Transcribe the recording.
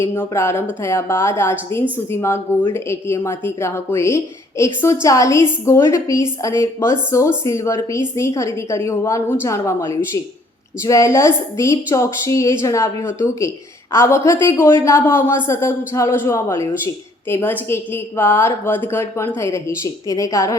એટીએમનો પ્રારંભ થયા બાદ આજ દિન સુધીમાં ગોલ્ડ એટીએમમાંથી ગ્રાહકોએ 140 ગોલ્ડ પીસ અને 200 સિલ્વર પીસની ખરીદી કરી હોવાનું જાણવા મળ્યું છે. જ્વેલર્સ દીપ ચોકસીએ જણાવ્યું હતું કે આ વખતે ગોલ્ડના ભાવમાં સતત ઉછાળો જોવા મળ્યો છે, તેમજ કેટલીક વાર વધઘટ પણ થઈ રહી છે. તેને કારણે.